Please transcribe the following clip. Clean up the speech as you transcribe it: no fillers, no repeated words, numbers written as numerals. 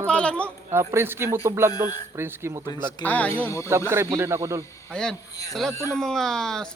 Pangalan mo? Prince Ki Motovlog, Dol. Prince Ki Motovlog. Ah, ayun. Subscribe mo din ako, Dol. Ayan. Sa lahat po ng mga